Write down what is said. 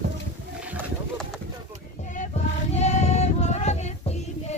Panie Morawiecki.